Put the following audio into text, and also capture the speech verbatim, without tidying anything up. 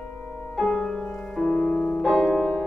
(no speech)